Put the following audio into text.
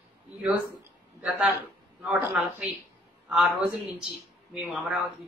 ఈరోజు గత 146 రోజుల నుంచి మేము అమరావతి.